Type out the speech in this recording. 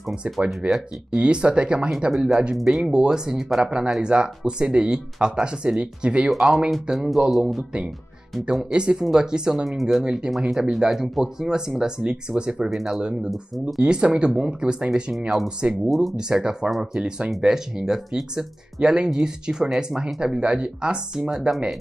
Como você pode ver aqui. E isso até que é uma rentabilidade bem boa se a gente parar para analisar o CDI, a taxa Selic, que veio aumentando ao longo do tempo. Então, esse fundo aqui, se eu não me engano, ele tem uma rentabilidade um pouquinho acima da Selic, se você for ver na lâmina do fundo. E isso é muito bom porque você está investindo em algo seguro, de certa forma, porque ele só investe em renda fixa. E além disso, te fornece uma rentabilidade acima da média.